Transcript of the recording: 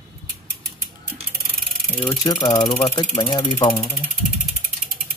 Trước là Novatec bánh bi vòng các bác nhé.